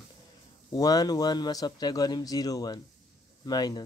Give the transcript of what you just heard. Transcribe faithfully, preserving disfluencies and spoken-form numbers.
One वानमा subtract गऱ्यौँ zero one minus.